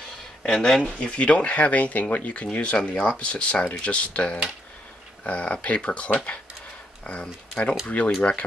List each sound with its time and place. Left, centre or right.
0.4 s speech: centre
0.9 s speech: left